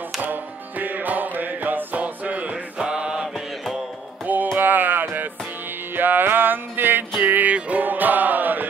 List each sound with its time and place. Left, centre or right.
0.2 s music: right
2.8 s mantra: centre
4.6 s music: right